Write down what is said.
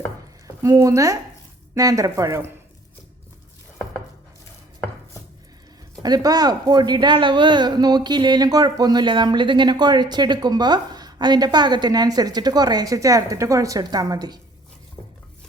3 നേന്ത്രപ്പഴവും. അതിപ്പോൾ പൊടിയുടെ അളവ് നോക്കിയില്ലെങ്കിലും കുഴപ്പമൊന്നുമില്ല. നമ്മളിതിങ്ങനെ കുഴച്ചെടുക്കുമ്പോൾ അതിന്റെ പാകത്തിനനുസരിച്ചിട്ട് കുറേശ്ശെ ചേർത്തിട്ട് കുഴച്ചെടുത്താൽ മതി.